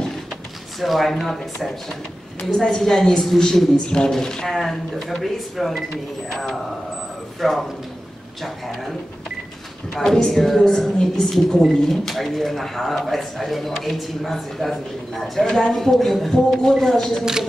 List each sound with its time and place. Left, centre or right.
0.7 s speech: centre
4.6 s speech: centre
9.9 s speech: centre
17.2 s speech: centre